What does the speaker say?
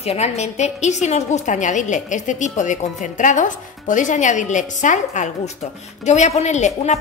Opcionalmente, y si nos gusta añadirle este tipo de concentrados, podéis añadirle sal al gusto. Yo voy a ponerle una